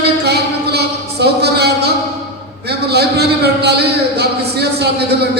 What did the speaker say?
కార్మికుల సౌకర్యార్థం మేము లైబ్రరీ పెట్టాలి, దానికి సిఎస్ఆర్ నిధులు.